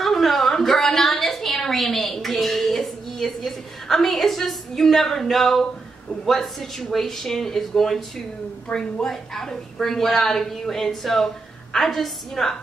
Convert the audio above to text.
I don't know. I'm girl, not in this panoramic. Yes. I mean, it's just you never know what situation is going to bring what out of you. Bring what out of you. And so I just, you know,